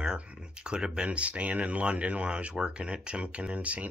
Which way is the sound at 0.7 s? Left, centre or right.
Centre.